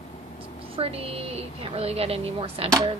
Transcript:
It's pretty, you can't really get any more centered.